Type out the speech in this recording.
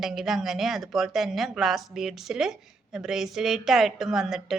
അങ്ങനെ അതുപോലെ തന്നെ ഗ്ലാസ് ബീഡ്സിൽ ബ്രേസ്ലെറ്റ് ആയിട്ടും വന്നിട്ടുണ്ട്.